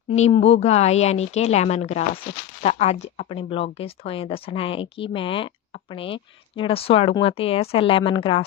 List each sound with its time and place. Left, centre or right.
0.1 s speech: left